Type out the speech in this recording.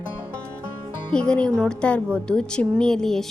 ಈಗ ನೀವು ನೋಡ್ತಾ ಇರ್ಬೋದು ಚಿಮ್ನಿಯಲ್ಲಿ.